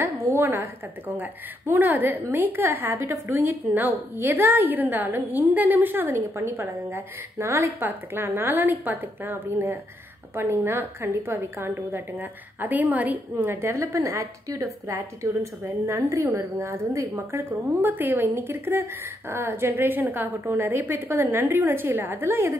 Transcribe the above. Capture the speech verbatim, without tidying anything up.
Move on ஆக கற்றுக்கோங்க. மூணாவது, make a habit of doing it now. எதா இருந்தாலும் இந்த நிமிஷம் அதை நீங்கள் பண்ணி பழகுங்க. நாளைக்கு பார்த்துக்கலாம், நாளான்னைக்கு பார்த்துக்கலாம் அப்படின்னு பண்ணிங்கன்னா கண்டிப்பாக we Khan two தட்டுங்க. அதே மாதிரி develop an attitude of கிராட்டிடியூடுன்னு சொல்கிறேன். நன்றி உணர்வுங்க. அது வந்து மக்களுக்கு ரொம்ப தேவை. இன்றைக்கி இருக்கிற ஜென்ரேஷனுக்காகட்டும் நிறைய பேர்த்துக்கு அந்த நன்றி உணர்ச்சி இல்லை. அதெல்லாம் எதுக்கு?